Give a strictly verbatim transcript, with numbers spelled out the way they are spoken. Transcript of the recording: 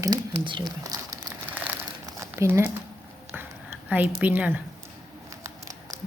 അഞ്ച് രൂപ. പിന്നെ ഐ പിന്നാണ്.